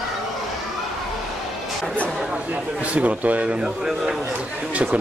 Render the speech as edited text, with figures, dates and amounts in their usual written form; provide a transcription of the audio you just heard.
Сигурно тоа е еден чекор.